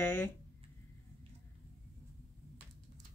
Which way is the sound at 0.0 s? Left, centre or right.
Centre.